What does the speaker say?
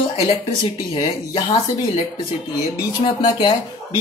Electricity है, यहां से भी इलेक्ट्रिसिटी है, बीच में अपना क्या है?